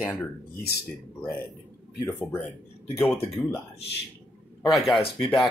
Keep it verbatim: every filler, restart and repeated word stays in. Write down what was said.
Standard yeasted bread. Beautiful bread to go with the goulash. All right, guys, be back.